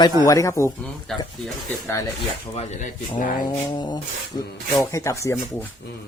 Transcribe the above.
ไปปู่สวัสดีครับปู่ จับเสียมเก็บรายละเอียดเพราะว่าจะได้ติดลาย รอแค่จับเสียมนะปู่